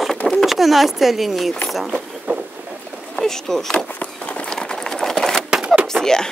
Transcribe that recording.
Потому что Настя ленится. И что ж так? Опсия.